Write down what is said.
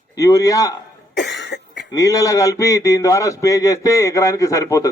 Urea నీళ్ళలో కలిపి దీని ద్వారా స్ప్రే చేస్తే ఎకరానికి సరిపోతుంది.